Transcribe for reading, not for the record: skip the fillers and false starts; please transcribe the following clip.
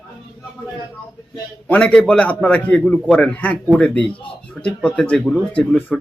অনেকেই বলে আপনারা কি এগুলো করেন? হ্যাঁ, করে দিই। সঠিক পথে যেগুলো যেগুলো।